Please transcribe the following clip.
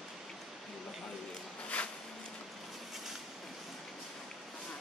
លឹកឲ្យវាមក។